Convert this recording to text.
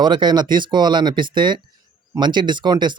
ఎవరికైనా తీసుకోవాలనిపిస్తే మంచి డిస్కౌంట్ ఇస్తారు.